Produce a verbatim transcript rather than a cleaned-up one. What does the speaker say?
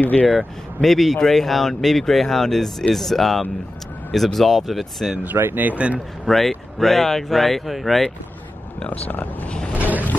Here, maybe Greyhound, maybe Greyhound is is um, is absolved of its sins, right, Nathan? Right, right, Yeah, exactly. right, right. No, it's not.